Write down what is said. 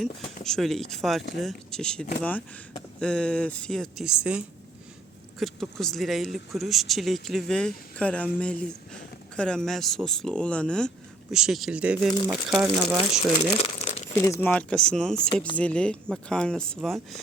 Şöyle iki farklı çeşidi var. Fiyatı ise 49 lira 50 kuruş. Çilekli ve karamel soslu olanı bu şekilde ve makarna var şöyle. Filiz markasının sebzeli makarnası var.